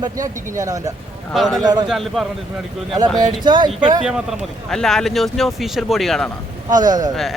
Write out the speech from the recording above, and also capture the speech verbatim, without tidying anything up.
പറ്റി അടിക്കും ഞാൻ അവന്റെ. ചാനലിൽ പറഞ്ഞിട്ട് മേടിക്കുള്ളൂ. അല്ല, മേടിച്ചാ ഇപ്പൊ കെട്ടിയാ മാത്രം മതി. അല്ല, അലൻ ജോസിന്റെ ഒഫീഷ്യൽ ബോഡി ഗാർഡാണോ? അതെ അതെ അതെ.